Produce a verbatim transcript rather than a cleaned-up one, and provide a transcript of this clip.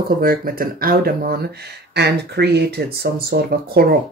Gewerkt met een oude man and created some sort of a corrupt.